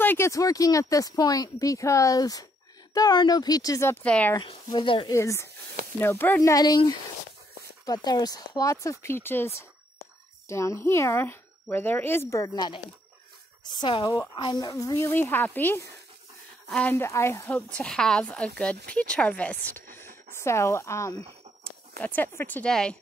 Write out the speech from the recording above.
Like it's working at this point because there are no peaches up there where there is no bird netting, but there's lots of peaches down here where there is bird netting. So I'm really happy and I hope to have a good peach harvest. So that's it for today.